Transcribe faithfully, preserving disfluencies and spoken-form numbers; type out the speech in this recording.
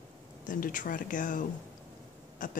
than to try to go up.